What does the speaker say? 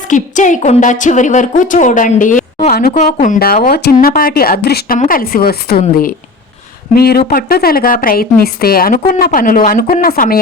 Skip చేయకుండా చివరి వరకు చూడండి. అనుకోకుండా ఓ చిన్నపాటి అదృష్టం కలిసి వస్తుంది. మీరు పట్టుదలగా ప్రయత్నిస్తే అనుకున్న పనులు అనుకున్న సమయం.